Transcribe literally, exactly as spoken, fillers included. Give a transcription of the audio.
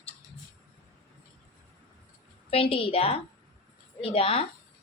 Twenty ఇదా? ఇదా?